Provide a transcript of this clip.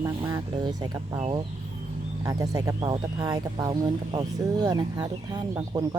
มากๆเลยใส่กระเป๋า อาจจะใส่กระเป๋าตะพายกระเป๋าเงินกระเป๋าเสื้อนะคะ ทุกท่านบางคนก็